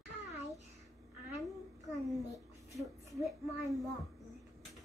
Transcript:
Hi, I'm gonna make fruits with my mom.